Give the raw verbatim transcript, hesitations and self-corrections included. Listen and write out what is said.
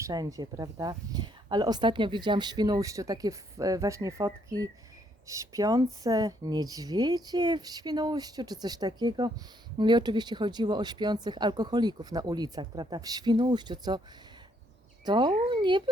Wszędzie, prawda? Ale ostatnio widziałam w Świnoujściu takie właśnie fotki śpiące niedźwiedzie w Świnoujściu, czy coś takiego. No i oczywiście chodziło o śpiących alkoholików na ulicach, prawda? W Świnoujściu, co to nie